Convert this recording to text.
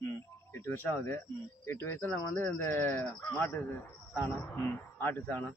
8 வருஷம் ஆகுது. 8 வருஷம் நாங்கள் வந்து இந்த மாட்டு சாணம், ஆட்டு சாணம்.